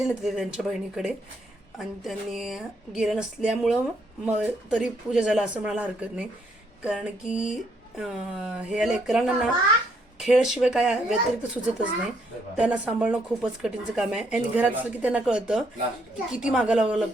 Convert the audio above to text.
ते त्यांच्या बहिणीकडे आणि त्यांनी गेलं नसल्यामुळं मग तरी पूजा झाला असं म्हणायला हरकत नाही, कारण की हे या लेकरांना ना खेळशिवाय काय व्यतिरिक्त सुचतच नाही. त्यांना सांभाळणं खूपच कठीणचं काम आहे आणि घरात असलं की त्यांना कळतं की किती मागं लावावं लागतं.